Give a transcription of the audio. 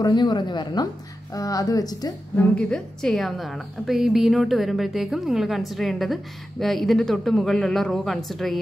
കുറഞ്ഞു കുറഞ്ഞു വരണം. അത് വെച്ചിട്ട് നമുക്കിത് ചെയ്യാവുന്നതാണ്. അപ്പോൾ ഈ ബി not വരുമ്പോഴത്തേക്കും നിങ്ങൾ കൺസിഡർ ചെയ്യേണ്ടത് ഇതിന്റെ തൊട്ട് മുകളിലുള്ള റോ കൺസിഡർ ചെയ്യുക.